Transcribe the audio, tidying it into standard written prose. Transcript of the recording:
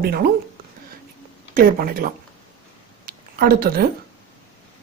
அப்படின்னாலும் கிளியர் பண்ணிக்கலாம். அடுத்தது.